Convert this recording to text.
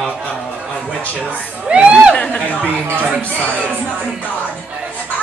Witches and being dark side.